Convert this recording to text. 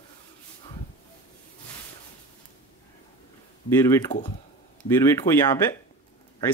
बीरविट को यहाँ पे।